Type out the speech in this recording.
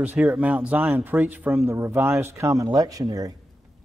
Here at Mount Zion preach from the Revised Common Lectionary.